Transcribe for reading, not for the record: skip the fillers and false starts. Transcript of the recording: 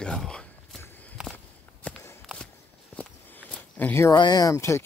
Go. And here I am taking